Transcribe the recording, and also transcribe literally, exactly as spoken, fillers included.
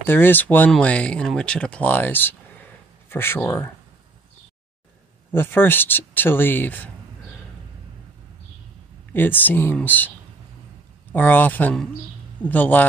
There is one way in which it applies, for sure. The first to leave, it seems, are often the last.